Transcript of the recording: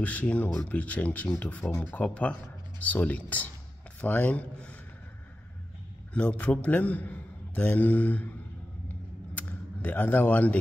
Will be changing to form copper solid. Fine, no problem. Then the other one, the